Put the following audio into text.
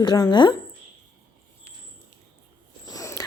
சொல்கிறாங்க.